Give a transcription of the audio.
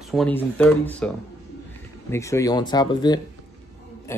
20s and 30s. So make sure you're on top of it.